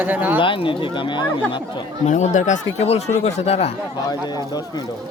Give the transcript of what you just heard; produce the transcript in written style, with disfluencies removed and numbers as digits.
যাইনি ঠিক, আমি আইনি মাত্র। মানে উদ্ধার কাজ কি কেবল শুরু করছে তারা? হয় যে 10 মিনিট।